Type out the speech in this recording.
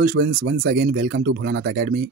Students, once again welcome to Bholanath Academy.